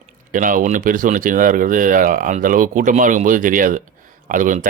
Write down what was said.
ஏன்னா ஒன்று பெருசு ஒன்று சின்னதாக இருக்கிறது அந்தளவு கூட்டமாக இருக்கும்போது தெரியாது. அது கொஞ்சம்.